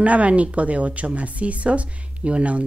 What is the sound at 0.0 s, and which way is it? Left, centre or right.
A woman's voice, right.